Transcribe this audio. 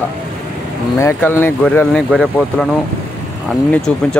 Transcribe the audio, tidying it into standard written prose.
మేకల్ని, గొర్రెల్ని, గొర్రెపోతులను అన్నీ చూపించ.